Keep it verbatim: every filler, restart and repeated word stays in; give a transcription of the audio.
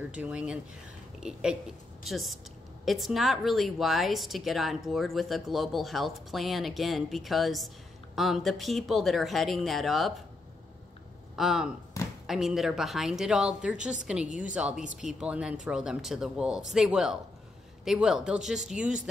Doing, and it, it just, it's not really wise to get on board with a global health plan, again, because um, the people that are heading that up, um, I mean, that are behind it all, they're just gonna use all these people and then throw them to the wolves. They will. They will. They'll just use them.